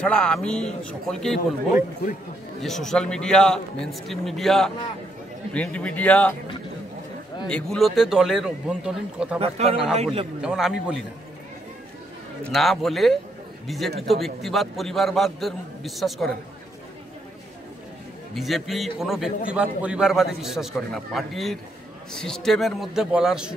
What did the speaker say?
ছাড়া আমি সকলকেই বলবো যে social media, mainstream media, print media, এগুলোতে দলের অভ্যন্তরীণ কথাবার্তা না বলে, যেমন আমি বলি না, না বলে বিজেপি তো ব্যক্তিবাদ পরিবারবাদের বিশ্বাস করে না। বিজেপি কোনো ব্যক্তিবাদ পরিবারবাদে বিশ্বাস করে না। পার্টির সিস্টেমের মধ্যে বলার।